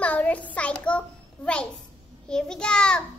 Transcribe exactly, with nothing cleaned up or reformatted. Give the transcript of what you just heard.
Motorcycle race. Here we go.